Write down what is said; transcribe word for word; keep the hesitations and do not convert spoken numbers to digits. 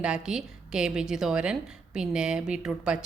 ഉണ്ടാക്കി. കേബേജ് തോരൻ, പിന്നെ ബീട്രൂട്ട് പച്ച.